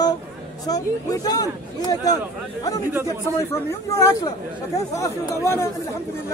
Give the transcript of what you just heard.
So we're done. We are done. I don't need to get summary from you. You're a heckler. Okay? وآخر دعوانا أن الحمد لله.